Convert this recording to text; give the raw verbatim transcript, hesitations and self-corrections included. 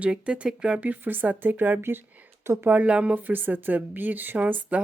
Tekrar bir fırsat, tekrar bir toparlanma fırsatı, bir şans daha.